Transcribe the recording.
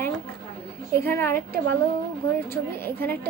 Bank. এখানে আরেকটা ভালো ঘরের ছবি। এখানে একটা।